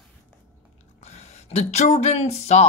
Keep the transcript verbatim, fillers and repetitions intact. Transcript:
The children saw.